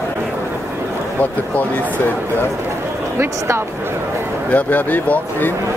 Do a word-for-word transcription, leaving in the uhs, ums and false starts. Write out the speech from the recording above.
What the police said, yeah. Which stop? Yeah, where we walked in.